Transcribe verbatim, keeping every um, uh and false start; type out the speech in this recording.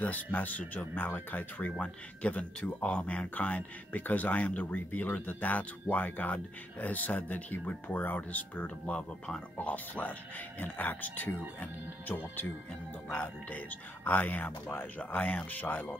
This message of Malachi three one given to all mankind, because I am the revealer. That that's why God has said that he would pour out his spirit of love upon all flesh in Acts two and Joel two in the latter days. I am Elijah. I am Shiloh.